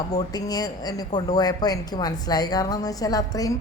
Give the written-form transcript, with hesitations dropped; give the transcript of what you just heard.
ബോട്ടിങ്ങിന് കൊണ്ടുപോയപ്പോൾ എനിക്ക് മനസ്സിലായി. കാരണം എന്ന് വെച്ചാൽ അത്രയും.